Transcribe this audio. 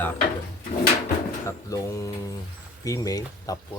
Tatlong female, tapos.